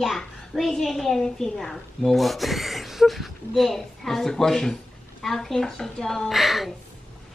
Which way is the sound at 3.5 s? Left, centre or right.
Centre.